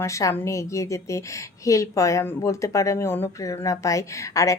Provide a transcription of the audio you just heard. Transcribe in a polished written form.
সামনে এগিয়ে যেতে হেল্প হয়, বলতে পারো আমি অনুপ্রেরণা পাই। আর।